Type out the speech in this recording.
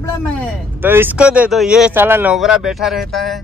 Problem है। तो इसको दे दो, ये साला नवरा बैठा रहता है।